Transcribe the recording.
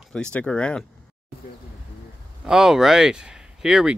Please stick around. All right, here we